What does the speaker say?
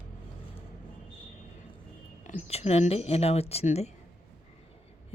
చూడండి ఎలా వచ్చింది.